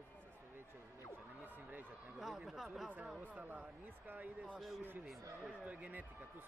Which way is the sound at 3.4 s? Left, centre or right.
Right.